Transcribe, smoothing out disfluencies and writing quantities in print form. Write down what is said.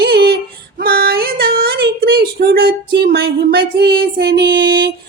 మాయదారి కృష్ణుడొచ్చి మహిమ చేసెనే.